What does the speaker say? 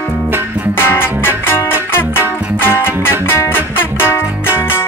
(no speech)